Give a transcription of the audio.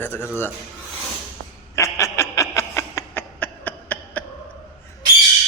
কাছে যা।